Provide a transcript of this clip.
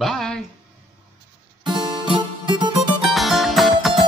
Bye.